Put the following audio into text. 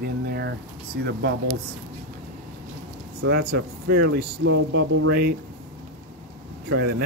In there, see the bubbles. So that's a fairly slow bubble rate. Try the